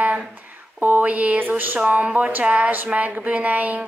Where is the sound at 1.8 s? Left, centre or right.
Right.